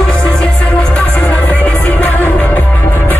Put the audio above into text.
Y hacer las paces la felicidad.